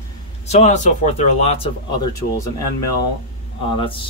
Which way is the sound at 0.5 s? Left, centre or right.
Left.